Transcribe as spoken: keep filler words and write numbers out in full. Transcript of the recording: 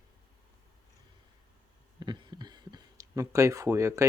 Ну, кайфує, кайфує.